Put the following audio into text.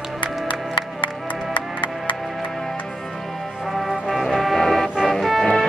(no speech)